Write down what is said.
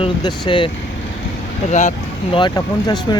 উদ্দেশ্যে রাত 9টা 50।